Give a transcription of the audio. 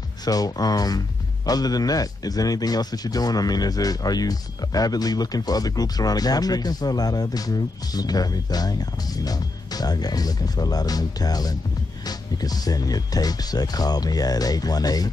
So, other than that, is there anything else that you're doing? I mean, are you avidly looking for other groups around the country? I'm looking for a lot of other groups and everything. I'm looking for a lot of new talent. You can send your tapes. Call me at 818.